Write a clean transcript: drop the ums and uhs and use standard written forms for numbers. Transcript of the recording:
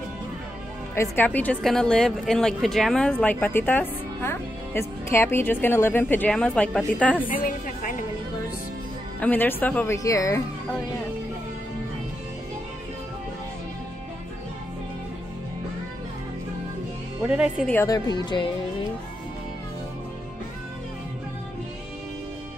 Is Cappy just gonna live in like pajamas like Patitas? Huh? Is Cappy just gonna live in pajamas like Patitas? I mean, if I find him any clothes. I mean, there's stuff over here. Oh, yeah. Where did I see the other PJs?